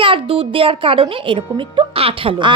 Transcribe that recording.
আর দুধ দেওয়ার কারণে এরকম একটু আঠালো।